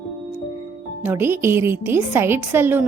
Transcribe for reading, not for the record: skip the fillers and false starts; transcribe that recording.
ನೋಡಿ, ಈ ರೀತಿ ಸೈಡ್ಸಲ್ಲೂ.